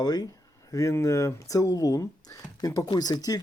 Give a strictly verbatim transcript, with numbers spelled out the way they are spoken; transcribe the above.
Він, е, це улун. Він пакується тільки.